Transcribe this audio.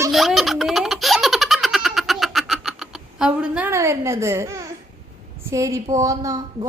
വരുന്നേ? അവിടുന്നാണ് വരുന്നത്. ശരി, പോന്നോ.